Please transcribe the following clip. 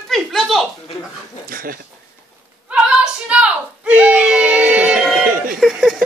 Piep, let op! Waar was je nou? Piep!